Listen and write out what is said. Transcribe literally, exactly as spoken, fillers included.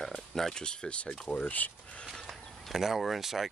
Uh, Nitrous Fist headquarters. And now we're inside.